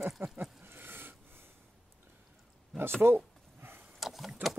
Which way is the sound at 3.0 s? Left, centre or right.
Right.